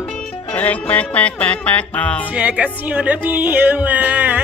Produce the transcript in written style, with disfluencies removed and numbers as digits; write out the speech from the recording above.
Siekasio de.